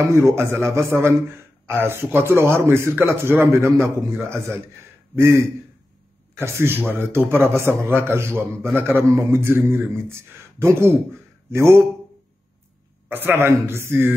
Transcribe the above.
Mwiro Azali apvasa pvani, asukwatsola wa harumwa isirikali atsodjo rambe namna ko mwira Azali. Be, karisi jua na to para pvasa pvani raka jua, mbana kara mamwidzi rimwire mwidzi. Donc, leo, asira pvani, risi